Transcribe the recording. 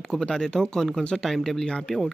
आपको बता देता हूँ कौन कौन सा टाइम टेबल यहाँ पे।